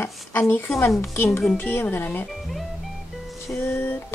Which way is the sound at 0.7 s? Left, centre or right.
Left.